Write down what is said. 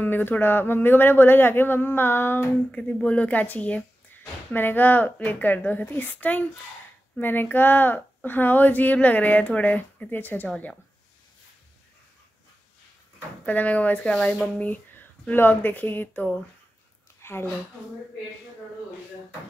Mummy को मैंने बोला जाके, मम्मा कहती बोलो क्या चाहिए, मैंने कहा ये कर दो, कहती इस टाइम, मैंने कहा हाँ वो अजीब लग रहे हैं थोड़े, कहती अच्छा जाओ ले आओ। पता मेरे को इसके हमारी मम्मी व्लॉग देखेगी तो हेलो।